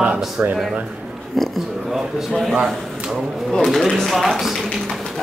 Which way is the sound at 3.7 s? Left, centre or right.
Centre.